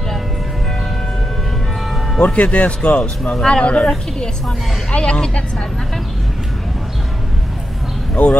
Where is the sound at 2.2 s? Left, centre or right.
Left.